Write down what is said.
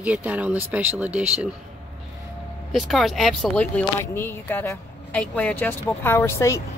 Get that on the special edition. This car is absolutely like new. You got a 8-way adjustable power seat.